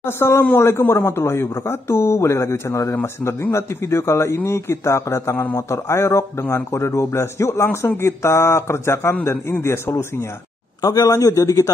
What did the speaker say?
Assalamualaikum warahmatullahi wabarakatuh. Balik lagi di channel Raden Mas Diningrat. Di video kali ini kita kedatangan motor Aerox dengan kode 12. Yuk langsung kita kerjakan dan ini dia solusinya. Oke lanjut, jadi kita